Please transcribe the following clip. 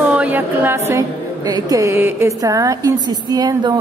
Hoy a clase que está insistiendo.